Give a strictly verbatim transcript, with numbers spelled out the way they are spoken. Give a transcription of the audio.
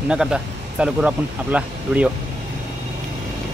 न करता चालू करू आपण आपला व्हिडिओ.